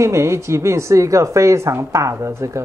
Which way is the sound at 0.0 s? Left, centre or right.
Right.